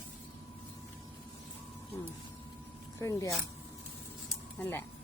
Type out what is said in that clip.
ครึ่งเดียว นั่นแหละ